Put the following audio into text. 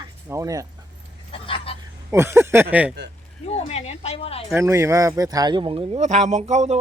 เอาเนี่ย อยู่แม่เน้นไปว่าไร แม่นุ่ยมาไปถ่ายอยู่หมองอื่นว่าถ่ายหมองเก่าตัว